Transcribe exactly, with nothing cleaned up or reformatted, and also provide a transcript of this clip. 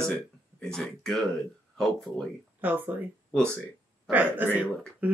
Is it? Is it good? Hopefully. Hopefully. We'll see. All right, right, ready to look.